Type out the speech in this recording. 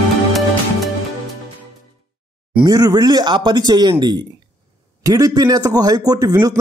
మీరు వెళ్లి ఆ పని చేయండి. టీడీపీ నేతకు హైకోర్టు వినూత్న.